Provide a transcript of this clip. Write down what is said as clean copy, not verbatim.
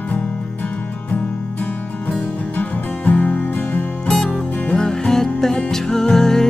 Well, I had bad times.